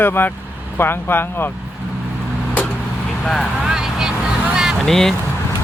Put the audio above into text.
มาขวางขวางออก คิดว่า อันนี้